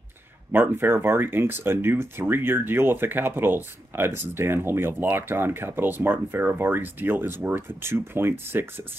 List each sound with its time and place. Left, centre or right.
0.5 s speech: right